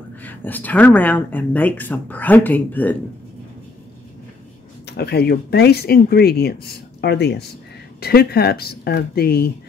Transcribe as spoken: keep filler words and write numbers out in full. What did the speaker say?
Let's turn around and make some protein pudding. Okay, your base ingredients are this. Two cups of the